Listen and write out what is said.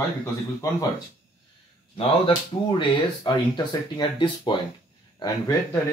Why? Because it will converge. Now the two rays are intersecting at this point, and where the